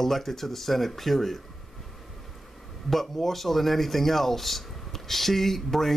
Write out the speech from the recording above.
Elected to the Senate, period. But more so than anything else, she brings